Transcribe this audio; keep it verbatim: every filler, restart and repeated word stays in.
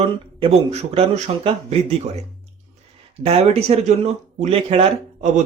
এবং শুক্রাণুর সংখ্যা বৃদ্ধি করে। ডায়াবেটিসের জন্য কুলেখাড়ার অবদান।